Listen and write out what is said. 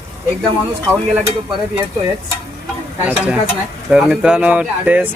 एकदा माणूस खाऊन गेला की तो परत येतोयच, काय शंकाच नाही. तर मित्रांनो, टेस्ट.